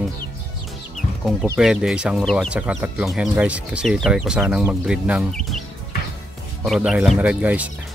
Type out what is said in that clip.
Kung po pwede, isang row at saka tatlong hen guys, kasi try ko sanang mag-breed ng Rhode Island Red guys.